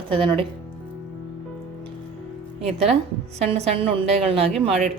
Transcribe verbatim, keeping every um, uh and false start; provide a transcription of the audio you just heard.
ಬರ್ತದೆ ನೋಡಿ. ಈ ಥರ ಸಣ್ಣ ಸಣ್ಣ ಉಂಡೆಗಳನ್ನಾಗಿ ಮಾಡಿಟ್ಕೊ.